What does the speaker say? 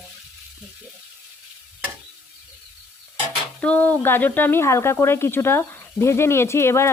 তো গাজরটা আমি হালকা করে কিছুটা ভেজে নিয়েছি। এবার।